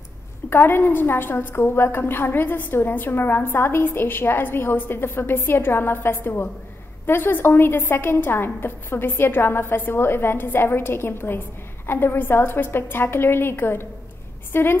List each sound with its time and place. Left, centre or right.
0.5 s a woman's voice: left